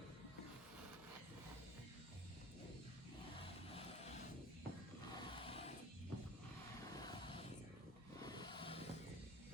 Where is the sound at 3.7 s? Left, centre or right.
Centre.